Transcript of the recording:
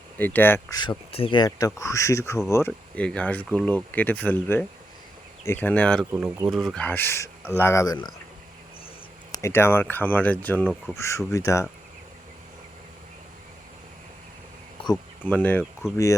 এটা সব থেকে একটা খুশির খবর, এই ঘাসগুলো কেটে ফেলবে, এখানে আর কোনো গরুর ঘাস লাগাবে না। এটা আমার খামারের জন্য খুব সুবিধা, খুব মানে খুবই।